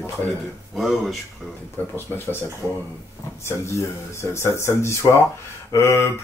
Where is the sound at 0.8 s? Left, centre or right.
Centre.